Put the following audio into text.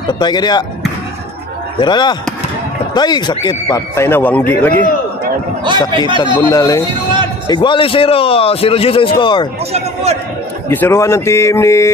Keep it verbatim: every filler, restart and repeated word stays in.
Patay ka diya. Tira na. Patay, sakit. Patay na, wanggi lagi. Sakit tagbunal eh. Igual zero. Zero G's ang score. Gisiruhan ng team ni